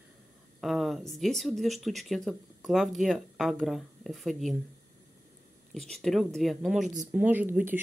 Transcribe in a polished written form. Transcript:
А здесь вот две штучки, это Клавдия Агро F1. Из четырех две. Ну, может быть, еще.